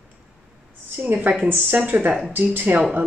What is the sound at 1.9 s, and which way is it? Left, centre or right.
Speech, right.